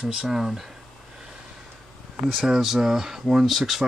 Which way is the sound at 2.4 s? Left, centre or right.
Centre.